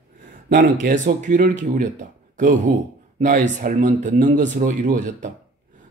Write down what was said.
나는 계속 귀를 기울였다. 그 후 나의 삶은 듣는 것으로 이루어졌다.